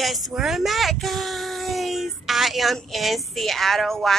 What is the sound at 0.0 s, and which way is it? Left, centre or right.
Speech, centre.